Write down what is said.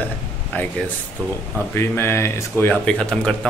I guess. तो अभी मैं इसको यहाँ पे ख़त्म करता हूँ।